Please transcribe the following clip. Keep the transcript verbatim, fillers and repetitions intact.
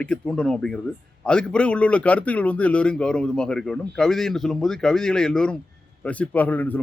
தூண்டணும் அப்படிங்கிறது. அதுக்கு பிறகு உள்ள உள்ள கருத்துக்கள் வந்து எல்லோரும் கௌரவ விதமாக இருக்க வேண்டும். கவிதை என்று சொல்லும்போது கவிதைகளை எல்லோரும் ரசிப்பார்கள் என்று சொல்லும்.